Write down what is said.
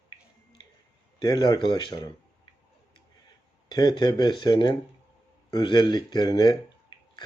Değerli arkadaşlarım, TTBS'nin özelliklerini